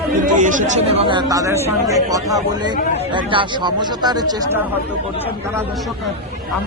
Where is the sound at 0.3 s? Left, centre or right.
Right.